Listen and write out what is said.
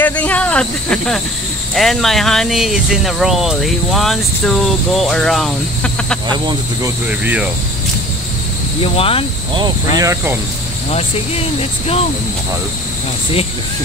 Getting hot. And my honey is in a roll. He wants to go around. I wanted to go to Evia. You want? Oh, free aircon. Oh, sige, let's go. Mahal. Oh, see?